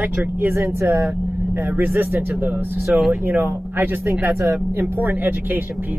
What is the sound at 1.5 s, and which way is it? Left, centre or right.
Speech, right.